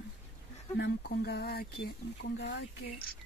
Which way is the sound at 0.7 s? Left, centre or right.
Left.